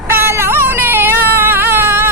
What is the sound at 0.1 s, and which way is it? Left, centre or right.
Baby cry, right.